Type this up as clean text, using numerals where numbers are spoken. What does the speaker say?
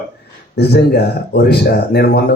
నిజంగా ఒరిస్సా నేను మొన్న.